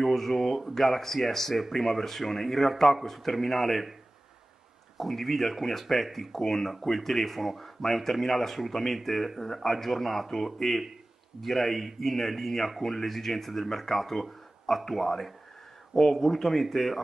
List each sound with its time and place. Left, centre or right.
0.0 s speech: centre
5.0 s speech: centre